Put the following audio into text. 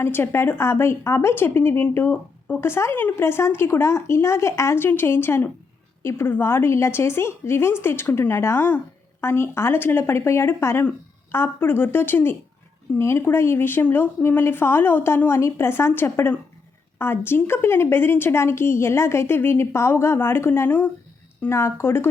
అని చెప్పాడు అభయ్. అభయ్ చెప్పింది వింటూ, ఒకసారి నేను ప్రశాంత్కి కూడా ఇలాగే యాక్సిడెంట్ చేయించాను, ఇప్పుడు వాడు ఇలా చేసి రివెంజ్ తెచ్చుకుంటున్నాడా అని ఆలోచనలో పడిపోయాడు పరం. అప్పుడు గుర్తొచ్చింది, నేను కూడా ఈ విషయంలో మిమ్మల్ని ఫాలో అవుతాను అని ప్రశాంత్ చెప్పడం. ఆ జింక పిల్లని బెదిరించడానికి ఎలాగైతే వీడిని పావుగా వాడుకున్నానో, నా కొడుకు.